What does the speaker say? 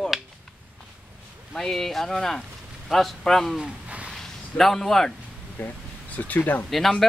May ano na, rust from downward. Okay. So two down. The number.